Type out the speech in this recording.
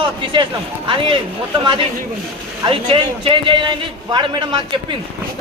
తీసేసినాం అని మొత్తం అది చేంజ్ అయింది. వాడ మేడం మాకు చెప్పింది.